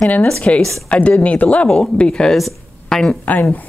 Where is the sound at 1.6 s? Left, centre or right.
Centre.